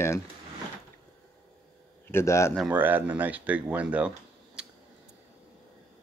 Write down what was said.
In. Did that, and then we're adding a nice big window.